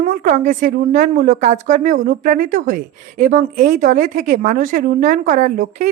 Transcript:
তৃণমূল কংগ্রেসের উন্নয়নমূলক কাজকর্মে অনুপ্রাণিত হয়ে এবং এই দলে থেকে মানুষের উন্নয়ন করার লক্ষ্যেই।